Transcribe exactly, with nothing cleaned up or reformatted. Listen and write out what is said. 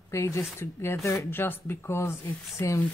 pages together just because it seemed.